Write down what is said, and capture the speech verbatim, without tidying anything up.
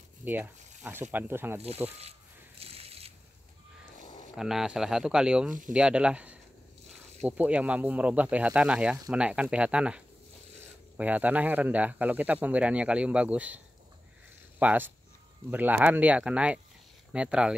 Dia asupan itu sangat butuh. Karena salah satu kalium dia adalah pupuk yang mampu merubah P H tanah ya, menaikkan P H tanah. P H tanah yang rendah, kalau kita pemberiannya kalium bagus, pas, berlahan dia akan naik netral.